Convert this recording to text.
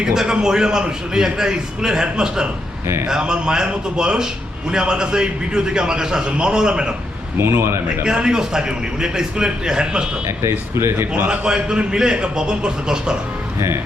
কিন্তু একটা মহিলা মানুষ, উনি একটা স্কুলের হেডমাস্টার। হ্যাঁ। আমার মায়ের মতো বয়স। উনি আমার কাছে এই ভিডিও দেখে আমার কাছে আসেন, মনোয়ারা ম্যাডাম। মনোয়ারা ম্যাডাম। কেরানীগঞ্জ থাকে উনি, উনি একটা স্কুলের হেডমাস্টার। একটা স্কুলের হেডমাস্টার। ওনারা কয়েকজনে মিলে একটা ভবন করছে 10তলা। হ্যাঁ।